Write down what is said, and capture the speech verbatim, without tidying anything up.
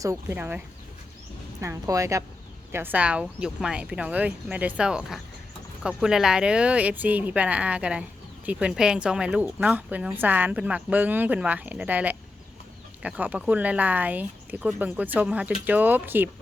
สุขพี่น้องเอ้ย หนังพลอยกับเจ้าสาวยุคใหม่พี่น้องเอ้ยไม่ได้เศร้าค่ะ ขอบคุณหลายๆเด้อ เอฟ ซี พี่ปานาอาก็ได้ที่เพิ่นแพงสองแม่ลูกเนาะเพิ่นสงสารเพิ่นมักเบิ้งเพิ่นว่าเห็นได้แหละ ก็ขอบพระคุณหลายๆ ที่กดเบิ่งกดชมหาจนจบคลิป